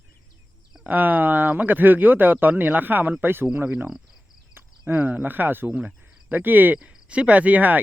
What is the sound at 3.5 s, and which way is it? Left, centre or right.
Cricket, right.